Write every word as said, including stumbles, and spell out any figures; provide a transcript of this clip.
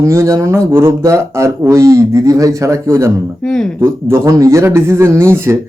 তুমিও জানো না, গৌরবদা আর ওই দিদিভাই ছাড়া কেউ জানো না। হুম। তো যখন নিজেরা ডিসিশন নিয়েছে।